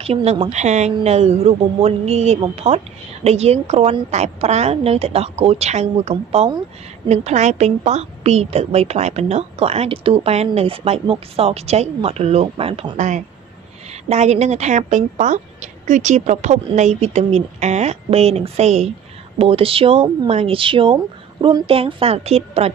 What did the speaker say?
ខ្ញុំនឹងបង្ហាញនៅរូបមន្តងាយៗបំផុត ដែលយើងគ្រាន់តែប្រើនៅទឹកដោះគោឆៅមួយកំប៉ុង និងផ្លែប៉េងប៉ោះ2ទៅ3ផ្លែប៉ុណ្ណោះ ក៏អាចទទួលបាននៅស្បែកមុខសខ្ចីម៉ត់រលោងបានផងដែរ។ ដែលយើងដឹងថាប៉េងប៉ោះគឺជាប្រភពនៃវីតាមីន A B និង C ប៉ូតាស្យូម ម៉ាញ៉េស្យូម រួមទាំងសារធាតុប្រ